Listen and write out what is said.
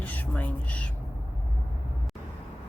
Більш-менш.